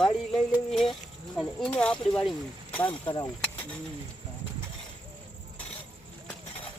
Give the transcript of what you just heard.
વાડી લઈ લેવી છે અને એને આપણી વાડીમાં કામ કરાવવું.